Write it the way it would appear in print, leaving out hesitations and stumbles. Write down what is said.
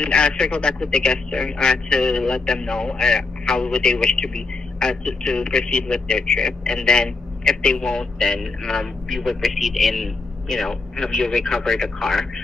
Circle back with the guests, sir, to let them know how would they wish to be to proceed with their trip, and then if they won't, then we would proceed in, have you recover the car.